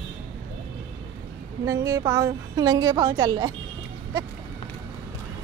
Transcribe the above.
नंगे पाँव, नंगे पाँव चल रहा है।